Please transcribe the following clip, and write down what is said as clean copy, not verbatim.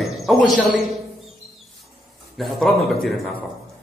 أول شغله نحن طردنا البكتيريا النافعة.